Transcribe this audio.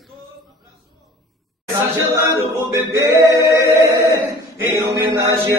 Essa gelada eu vou beber em homenagem.